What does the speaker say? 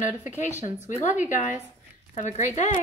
Notifications. We love you guys. Have a great day.